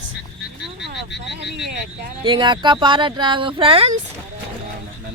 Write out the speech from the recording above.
எங்க அக்கா பாராட்டுறாங்க ஃப்ரெண்ட்ஸ்.